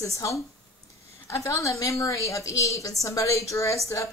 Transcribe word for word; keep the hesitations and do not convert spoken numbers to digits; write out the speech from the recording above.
Home. I found the memory of Eve and somebody dressed up.